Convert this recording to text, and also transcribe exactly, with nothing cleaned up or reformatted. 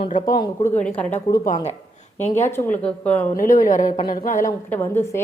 அவங்க கொடுக்க வேண்டிய கரெக்டாக கொடுப்பாங்க. எங்கேயாச்சும் உங்களுக்கு இப்போ நிலுவையில் வர பணம் இருக்கும், அதெல்லாம் உங்ககிட்ட வந்து சே.